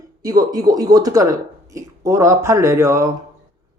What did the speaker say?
이거 어떻게 하래? 오라, 팔 내려.